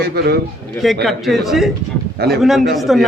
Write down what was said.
Cake cut చేసి అభినందిస్తున్నారు.